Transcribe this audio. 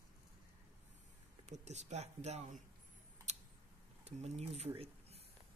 Put this back down to maneuver it.